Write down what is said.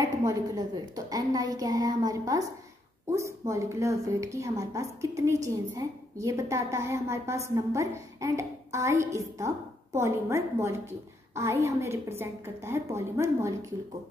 Net molecular weight. तो Ni क्या है हमारे पास, उस मॉलिक्यूलर वेट की हमारे पास कितनी चेन्स हैं ये बताता है हमारे पास number. And I is the polymer molecule, I हमें रिप्रेजेंट करता है पॉलीमर मॉलिक्यूल को।